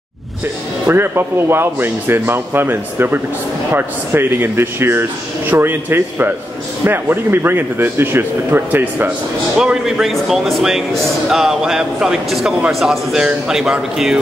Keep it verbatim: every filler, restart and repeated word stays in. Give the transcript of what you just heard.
We're here at Buffalo Wild Wings in Mount Clemens. They'll be participating in this year's Shorian Taste Fest. Matt, what are you going to be bringing to the, this year's Taste Fest? Well, we're going to be bringing some boneless wings. Uh, we'll have probably just a couple of our sauces there, honey barbecue.